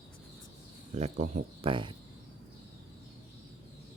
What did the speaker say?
และก็ 68